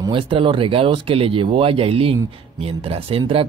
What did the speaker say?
Muestra los regalos que le llevó a Yailin mientras entra.